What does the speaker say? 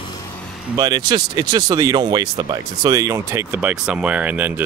But it's just so that you don't waste the bikes. It's so that you don't take the bike somewhere and then just